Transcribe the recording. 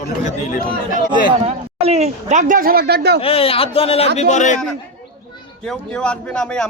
ডাক দাও সবাই, ডাক দাও। এই হাত দোয়ানে লাগবি পরে। কেউ কেউ আসবে না, আমি।